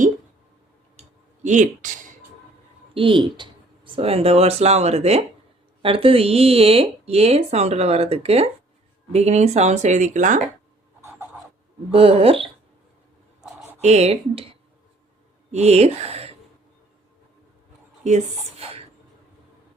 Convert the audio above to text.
It, eat. So இந்த வேர்ட்ஸ்லாம் வருது. அடுத்தது இஏ ஏ சவுண்டில் வர்றதுக்கு பிகினிங் சவுண்ட்ஸ் எழுதிக்கலாம். Per, Ed, இஹ், is.